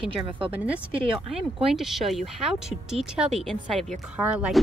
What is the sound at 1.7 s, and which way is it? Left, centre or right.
Speech, centre.